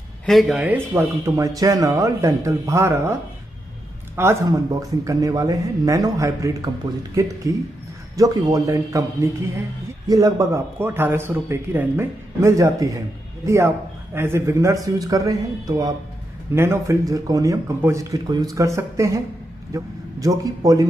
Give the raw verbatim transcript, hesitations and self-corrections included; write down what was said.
Hey guys, welcome to my channel Dental Bharat. आज हम unboxing करने वाले हैं nano hybrid composite kit की, जो कि वोलडेंट कंपनी की है। ये लगभग आपको अठारह सौ रुपये की रेंज में मिल जाती है। यदि आप as a beginners use कर रहे हैं तो आप nano fill zirconium composite kit को यूज कर सकते हैं, जो जो कि पॉलीमर।